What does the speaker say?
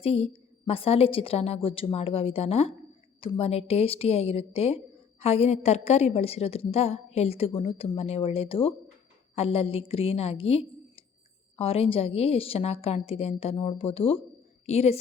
ಮಸಾಲೆ ಚಿತ್ರಾನ್ನ ಗೊಜ್ಜು ಮಾಡುವ ವಿಧಾನ ತುಂಬಾ ಟೇಸ್ಟಿಯಾಗಿರುತ್ತೆ. ಹಾಗೆಯೇ ತರಕಾರಿ ಬಳಸಿರೋದ್ರಿಂದ ಹೆಲ್ತ್ಗೂ ತುಂಬಾ ಒಳ್ಳೆಯದು. ಅಲ್ಲಲ್ಲಿ ಗ್ರೀನಾಗಿ ಆರೆಂಜಾಗಿ ಎಷ್ಟು ಚೆನ್ನಾಗಿ ಕಾಣ್ತಿದೆ ಅಂತ ನೋಡ್ಬೋದು. ಈ.